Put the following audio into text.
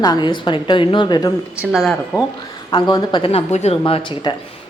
நாங்கள் யூஸ் பண்ணிக்கிட்டோம். இன்னொரு பெட்ரூம் சின்னதாக இருக்கும். அங்கே வந்து பார்த்திங்கன்னா நான் பூஜை ரூமாக வச்சுக்கிட்டேன்.